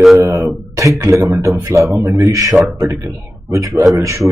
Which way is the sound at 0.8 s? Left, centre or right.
Right.